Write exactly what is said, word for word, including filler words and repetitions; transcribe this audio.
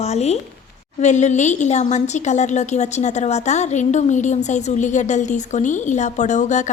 వెల్లుల్లి ఇలా మంచి కలర్లోకి వచ్చిన తర్వాత రెండు మీడియం సైజు ఉల్లిగడ్డలు తీసుకొని ఇలా పొడవుగా.